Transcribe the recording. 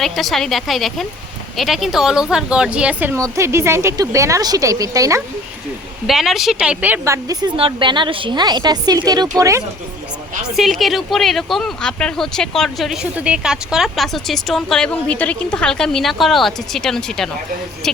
আরেকটা শাড়ি দেখাই, দেখেন এটা কিন্তু অল ওভার গর্জিয়াসের মধ্যে, ডিজাইনটা একটু বেনারসি টাইপের, তাই না? বেনারসি টাইপের, but this is not Banarasi. হ্যাঁ, এটা সিল্কের উপরে এরকম আপনার হচ্ছে করজরি সুতো দিয়ে কাজ করা, প্লাস হচ্ছে স্টোন করা, এবং ভিতরে কিন্তু হালকা মিনা করাও আছে, ছিটানো ছিটানো, ঠিক।